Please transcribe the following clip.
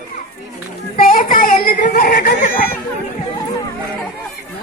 ಸಯಸ ಎಲ್ಲಿದ್ರು ಬರ್ಬೇಕು.